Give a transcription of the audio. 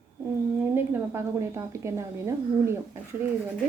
இன்றைக்கி நம்ம பார்க்கக்கூடிய டாபிக் என்ன அப்படின்னா ஊழியம். ஆக்சுவலி இது வந்து